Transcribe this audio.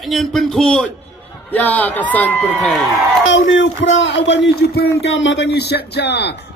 Ngin pynkhuid ïa ka saiñ pyrthei. Une u prah uba ngi ju pyndonkam haba ngi shet ja.